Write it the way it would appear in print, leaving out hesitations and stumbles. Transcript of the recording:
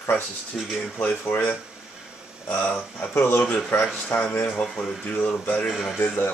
Crysis 2 gameplay for you. I put a little bit of practice time in, hopefully to do a little better than I did the